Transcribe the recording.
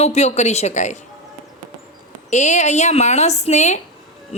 ઉપયોગ કરી શકાય. એ અહીંયા માણસને.